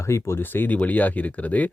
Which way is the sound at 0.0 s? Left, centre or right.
Left.